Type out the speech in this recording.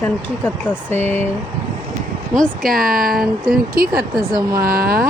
কি করতেছে? মুস্কান, তুমি কি করতেছো মা?